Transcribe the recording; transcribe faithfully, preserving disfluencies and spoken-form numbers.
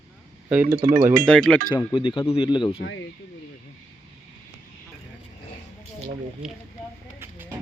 એટલે તમે વહીવટદાર એટલા જ છે, આમ કોઈ દેખાતું નથી એટલે કહું છું. હા, એ તો બરોબર છે.